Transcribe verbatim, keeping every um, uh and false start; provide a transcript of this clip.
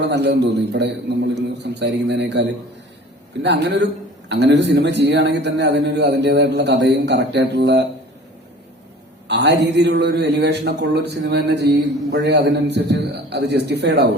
നല്ലതെന്ന് തോന്നുന്നു, ഇവിടെ നമ്മളിരുന്ന് സംസാരിക്കുന്നതിനേക്കാൾ. പിന്നെ അങ്ങനെ ഒരു അങ്ങനെ ഒരു സിനിമ ചെയ്യുകയാണെങ്കിൽ തന്നെ അതിനൊരു അതിന്റെതായിട്ടുള്ള കഥയും കറക്റ്റ് ആയിട്ടുള്ള ആ രീതിയിലുള്ള ഒരു എലിവേഷൻ ഒക്കെ ഉള്ള ഒരു സിനിമ തന്നെ ചെയ്യുമ്പോഴേ അതിനനുസരിച്ച് അത് ജസ്റ്റിഫൈഡ് ആവുള്ളൂ.